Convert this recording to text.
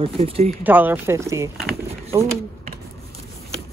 $1.50. $1.50. Oh.